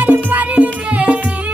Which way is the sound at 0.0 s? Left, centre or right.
Right.